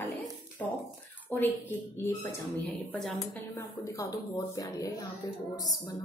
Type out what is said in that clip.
Top और एक ये पजामी है। ये पजामी पहले मैं आपको दिखा दूँ, बहुत प्यारी है। यहाँ पे हॉर्स बना।